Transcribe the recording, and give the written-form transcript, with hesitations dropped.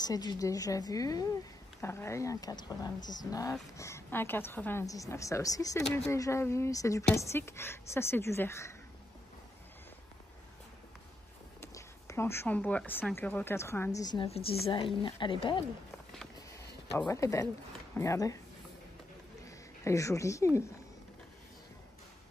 C'est du déjà vu. Pareil, 1,99, 1,99. Ça aussi, c'est du déjà vu. C'est du plastique. Ça, c'est du verre. Planche en bois, 5,99 € design. Elle est belle. Oh ouais, elle est belle. Regardez. Elle est jolie.